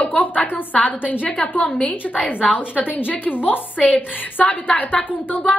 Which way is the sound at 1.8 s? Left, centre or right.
Left.